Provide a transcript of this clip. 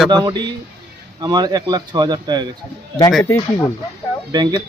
মোটামুটি আমার 1,06,000 টাকা গেছে। ব্যাংকের থেকে কি বলবো? ব্যাংকের।